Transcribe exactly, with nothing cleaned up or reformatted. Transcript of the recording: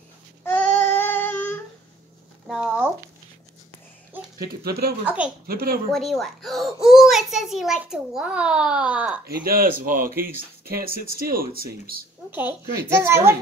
Um, no. Pick it, flip it over. Okay. Flip it over. What do you want? Ooh, it says he likes to walk. He does walk. He can't sit still, it seems. Okay. Great. That's very I